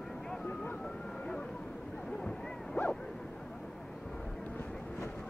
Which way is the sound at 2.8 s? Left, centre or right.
Left.